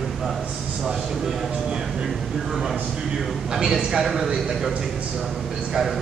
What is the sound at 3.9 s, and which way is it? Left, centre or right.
Speech, centre.